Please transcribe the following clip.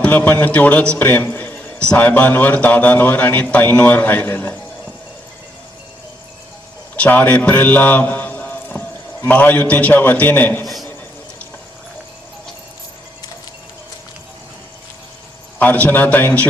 आपलं पण तेवढंच प्रेम साहेबांवर, दादांवर आणि ताईंवर राहिलेलं आहे. 4 एप्रिलला महायुतीच्या वतीने अर्चनाताईंची.